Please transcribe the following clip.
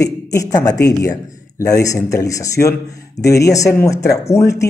Esta materia, la descentralización, debería ser nuestra última.